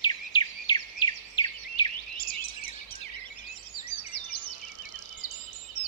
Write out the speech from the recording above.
(no speech)